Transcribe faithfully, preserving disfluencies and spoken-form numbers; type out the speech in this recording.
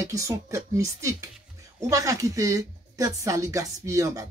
Ki son tèt mistik. Ou pa ka kite tèt sa li gaspiye anba.